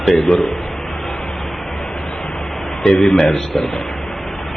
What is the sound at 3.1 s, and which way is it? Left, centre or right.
Speech, centre.